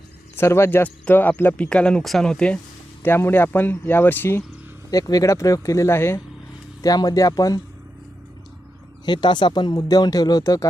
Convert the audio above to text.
सर्वात जास्त आपल्या पिकाला नुकसान होते. त्यामुळे आपण यावर्षी एक वेगळा प्रयोग केलेला आहे. त्यामध्ये आपण हे तास आपण मुद्द्याहून ठेवलं होतं.